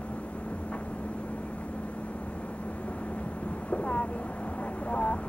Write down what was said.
Patty, turn it off.